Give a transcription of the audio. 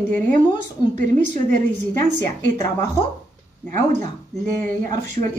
Tendremos un permiso de residencia y trabajo. نعاود لها اللي يعرف شوية.